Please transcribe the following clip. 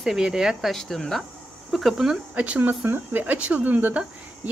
Seviyede yaklaştığımda bu kapının açılmasını ve açıldığında da